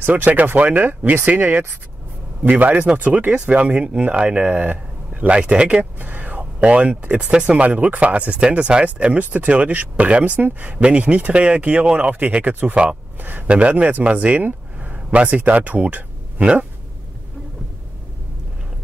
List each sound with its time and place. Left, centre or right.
0.0 s speech: right
5.3 s speech: centre
5.9 s a sound: right
7.1 s speech: centre
7.6 s a man's voice: right
13.5 s speech: right